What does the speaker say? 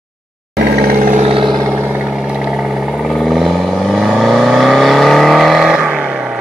(no speech)